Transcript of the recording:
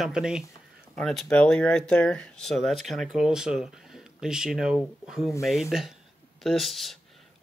Company on its belly right there. So that's kind of cool. So at least you know who made this.